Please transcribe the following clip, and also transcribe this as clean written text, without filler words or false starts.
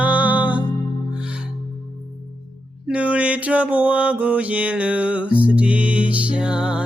လူတွေအတွက်ဘဝကိုရင်လူစတိရှာ။